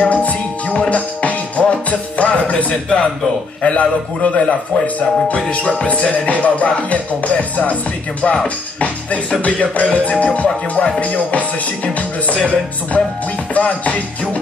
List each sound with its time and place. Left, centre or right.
0.0 s music: left
8.7 s music: left